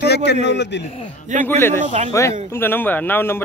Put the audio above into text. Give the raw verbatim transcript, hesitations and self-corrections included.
एक्क्याण्णवला दिली. तुम्ही कुठले आहेत? होय, तुमचा नंबर, नाव, नंबर.